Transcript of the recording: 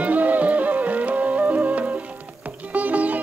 (no speech)